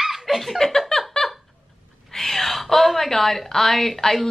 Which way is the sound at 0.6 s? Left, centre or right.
Centre.